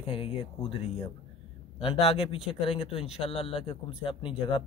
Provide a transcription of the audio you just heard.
ये कूद रही है। अब अंडा आगे पीछे करेंगे तो इंशाल्लाह अल्लाह के हुक्म से अपनी जगह।